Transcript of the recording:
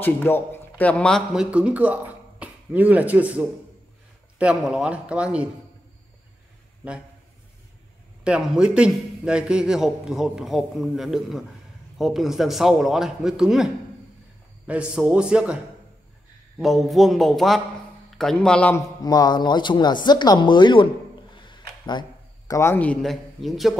Trình độ, tem mác mới cứng cựa như là chưa sử dụng. Tem của nó này các bác nhìn đây, tem mới tinh đây, cái hộp đựng đằng sau của nó này mới cứng này. Đây số xiếc này, bầu vuông bầu vát, cánh 35 mà nói chung là rất là mới luôn. Đấy, các bác nhìn đây, những chiếc.